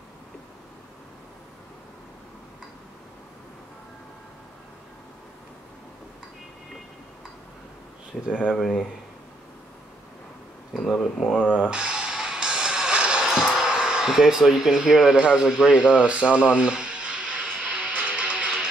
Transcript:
See if they have any a little bit more. Okay, so you can hear that it has a great sound on.